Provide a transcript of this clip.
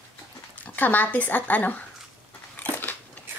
Kamatis at ano.